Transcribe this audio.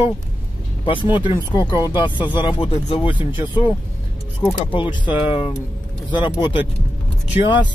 Посмотрим, сколько удастся заработать за 8 часов, сколько получится заработать в час.